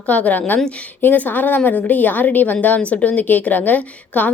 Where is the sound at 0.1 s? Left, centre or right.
Left.